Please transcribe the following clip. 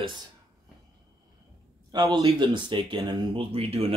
This. I will leave the mistake in and we'll redo another.